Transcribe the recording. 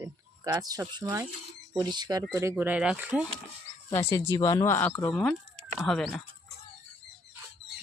গাছ সবসময় পরিষ্কার করে গোড়ায় রাখলে গাছের জীবাণু আক্রমণ হবে না।